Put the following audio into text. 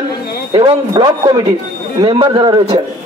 এবং ব্লক কমিটির মেম্বার যারা রয়েছেন।